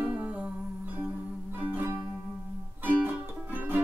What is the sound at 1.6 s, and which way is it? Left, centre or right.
Music, centre.